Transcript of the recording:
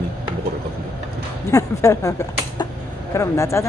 먹어야 될 것 같은데. 별로가. 그럼 나 짜장.